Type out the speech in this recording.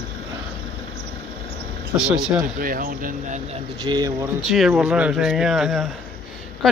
That's right, yeah. The Greyhound and the GAA world. The GAA world and everything, yeah, yeah.